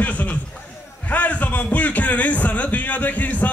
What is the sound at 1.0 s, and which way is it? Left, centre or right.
A man's voice, left.